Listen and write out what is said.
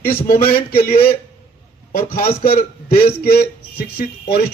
इस मोमेंट के लिए और खासकर देश के शिक्षित और।